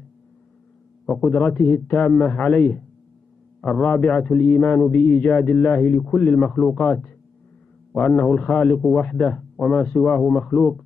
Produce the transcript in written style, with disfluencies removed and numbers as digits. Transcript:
وقدرته التامة عليه. الرابعة الإيمان بإيجاد الله لكل المخلوقات، وأنه الخالق وحده وما سواه مخلوق.